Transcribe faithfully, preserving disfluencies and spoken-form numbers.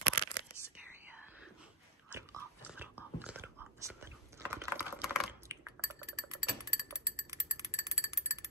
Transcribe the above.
Office area. Little office, little office, little office, little, little, little.